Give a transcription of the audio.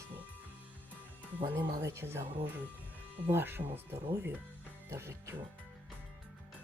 Вони, малечі, загрожують вашому здоров'ю та життю.